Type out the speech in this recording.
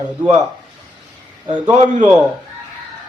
သူကသွားပြီးတော့။